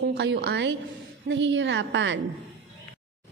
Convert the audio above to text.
Kung kayo ay nahihirapan.